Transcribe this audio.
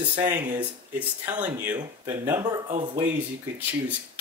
Is saying is it's telling you the number of ways you could choose.